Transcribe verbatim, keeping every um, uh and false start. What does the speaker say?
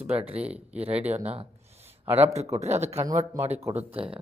Battery ಈ ರೇಡಿಯೋನ adapter ಕೊಟ್ಟರೆ ಅದು ಕನ್ವರ್ಟ್ ಮಾಡಿ ಕೊಡುತ್ತೆ.